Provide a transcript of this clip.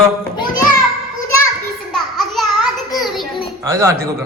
പുതിയ പുതിയ ഓഫീസുണ്ടാ, അതിൽ ആദ്യം കേറിക്കണ്. അത് കാട്ടി കൊടുക്കണം.